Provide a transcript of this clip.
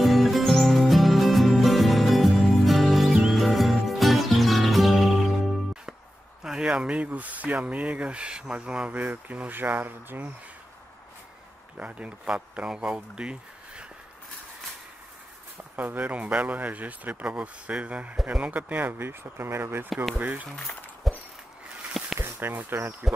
Aí, amigos e amigas, mais uma vez aqui no jardim do patrão Valdir, para fazer um belo registro aí pra vocês, né? Eu nunca tinha visto, é a primeira vez que eu vejo. Tem muita gente que